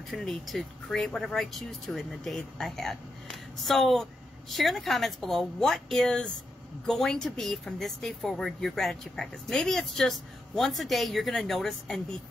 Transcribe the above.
Opportunity to create whatever I choose to in the day ahead. So share in the comments below what is going to be from this day forward your gratitude practice. Maybe it's just once a day you're going to notice and be